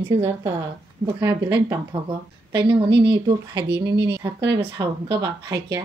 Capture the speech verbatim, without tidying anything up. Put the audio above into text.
Joto bwkha belai tongthogo tei nwngbo nini YouTube phaidi nini subscribe sao hwnkhe ba phaikha.